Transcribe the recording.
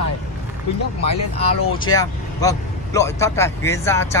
Cứ nhấc máy lên alo cho em. Vâng, nội thất này, ghế da.